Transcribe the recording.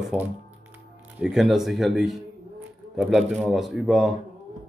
Davon. Ihr kennt das sicherlich. Da bleibt immer was über.